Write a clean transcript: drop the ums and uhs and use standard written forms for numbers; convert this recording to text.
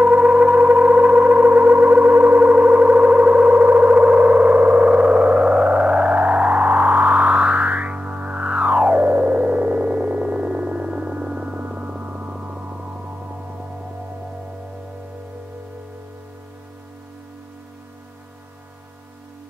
(no speech)